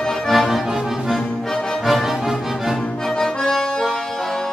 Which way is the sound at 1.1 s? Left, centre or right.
Centre.